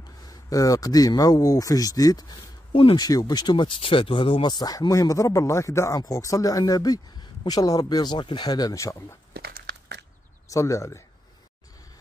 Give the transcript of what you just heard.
قديمة وفي جديد، ونمشيو باش نتوما تستفادوا. هذا هما الصح. المهم اضرب ال like، دعم خوك، صلي على النبي، وان شاء الله ربي يرزقك الحلال ان شاء الله. صلي عليه.